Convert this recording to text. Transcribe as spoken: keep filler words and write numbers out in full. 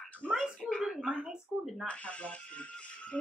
My school didn't, my high school did not have long sleeves.